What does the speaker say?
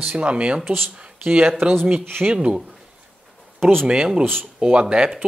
Ensinamentos que é transmitido para os membros ou adeptos.